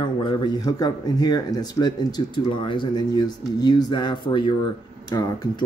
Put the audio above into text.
Whatever you hook up in here, and then split into two lines, and then use that for your control.